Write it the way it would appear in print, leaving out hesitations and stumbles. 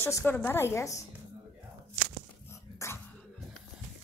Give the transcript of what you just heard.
Just go to bed, I guess.